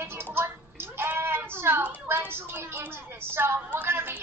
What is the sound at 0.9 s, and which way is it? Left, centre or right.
Bleat, right.